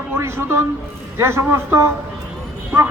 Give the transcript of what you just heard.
পরিশোধন যে সমস্ত।